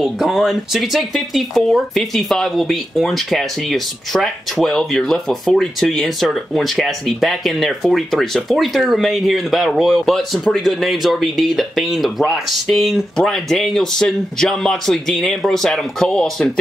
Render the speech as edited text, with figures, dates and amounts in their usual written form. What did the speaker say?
Gone. So if you take 54, 55 will be Orange Cassidy. You subtract 12, you're left with 42. You insert Orange Cassidy back in there, 43. So 43 remain here in the Battle Royal, but some pretty good names: RVD, The Fiend, The Rock, Sting, Bryan Danielson, Jon Moxley, Dean Ambrose, Adam Cole, Austin